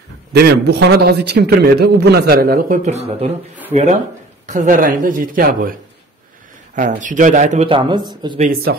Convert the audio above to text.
Demak, bu xonada hozir hech kim turmaydi. U bu narsalarni qo'yib turibsizlar, to'g'rimi? Bu yer ham qizil rangda жидкий обои. Ha, shu joyda aytib o'tamiz, O'zbekiston.